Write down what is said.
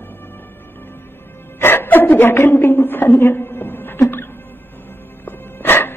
Pasti dia akan pingsan ya.